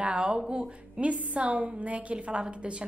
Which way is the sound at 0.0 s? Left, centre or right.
Right.